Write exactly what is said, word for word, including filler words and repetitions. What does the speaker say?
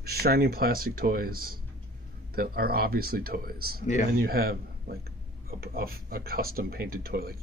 shiny plastic toys that are obviously toys. And Yeah. then you have like a, a, a custom painted toy. Like